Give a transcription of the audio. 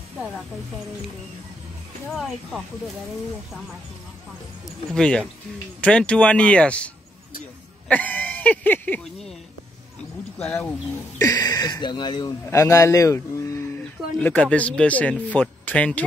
Kupija. 21 years. Konye, ibuti kwana bobo, esi da aŋaleun. Aŋaleun. Look at this basin for 21.